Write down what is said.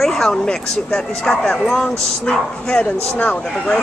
Greyhound mix. That he's got that long, sleek head and snout of a